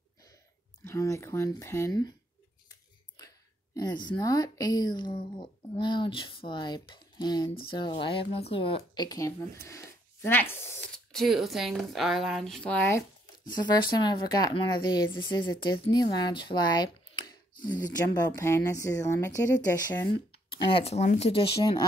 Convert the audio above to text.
Harley Quinn pin. And it's not a Loungefly pin, so I have no clue where it came from. The next two things are Loungefly. It's the first time I've ever gotten one of these. This is a Disney Loungefly. This is a jumbo pin. This is a limited edition. And it's a limited edition.